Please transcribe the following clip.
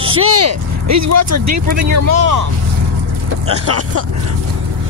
Shit! These ruts are deeper than your mom.